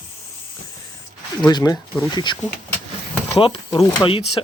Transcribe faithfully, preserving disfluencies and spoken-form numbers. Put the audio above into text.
Візьми ручечку. Хоп, рухається.